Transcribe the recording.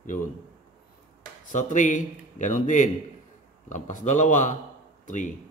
Yun. Sa 3, ganun din. Lampas dalawa, 3.